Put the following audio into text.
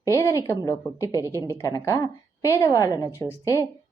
పేదరికంలో పుట్టి పెరిగింది కనుక పేదవాళ్లను చూస్తే